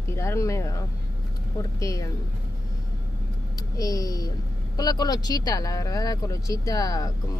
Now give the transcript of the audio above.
Tirarme, ¿verdad? Porque con la colochita, la verdad, la colochita como